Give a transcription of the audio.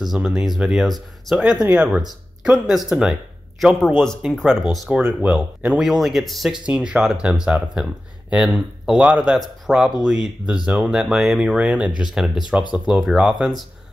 In these videos. So Anthony Edwards couldn't miss tonight. Jumper was incredible, scored at will, and we only get 16 shot attempts out of him. And a lot of that's probably the zone that Miami ran. It just kind of disrupts the flow of your offense.